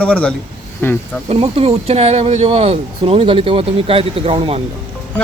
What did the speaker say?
झाली. पण मग तुम्ही उच्च न्यायालयामध्ये जेव्हा सुनावणी झाली तेव्हा तुम्ही काय तिथे ग्राउंड मानलं?